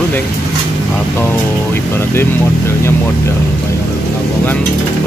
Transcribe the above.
Atau ibaratnya modelnya model kayak Lamongan.